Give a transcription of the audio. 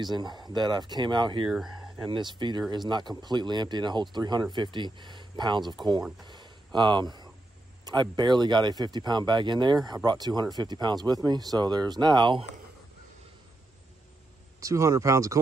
That I've came out here and this feeder is not completely empty and it holds 350 pounds of corn. I barely got a 50-pound bag in there. I brought 250 pounds with me. So there's now 200 pounds of corn.